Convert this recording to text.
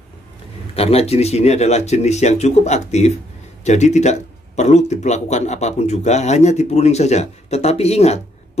Karena jenis ini adalah jenis yang cukup aktif, jadi tidak perlu diperlakukan apapun juga, hanya di pruning saja. Tetapi ingat,